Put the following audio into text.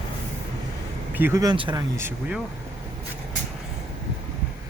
비흡연 차량이시고요.